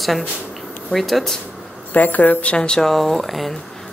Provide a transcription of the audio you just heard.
Zijn, hoe heet het? Backups en zo. En